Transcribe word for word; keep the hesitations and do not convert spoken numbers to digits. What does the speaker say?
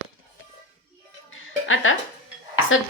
आता सग.